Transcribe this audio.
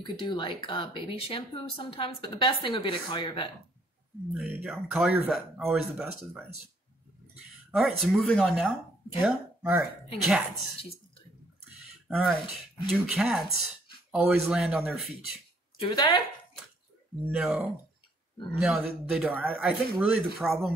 You could do like baby shampoo sometimes, but the best thing would be to call your vet. There you go. Call your vet. Always the best advice. All right, so moving on now. Yeah? All right. Hang on. Cats. All right. Do cats always land on their feet? Do they? No. No, they don't. I think really the problem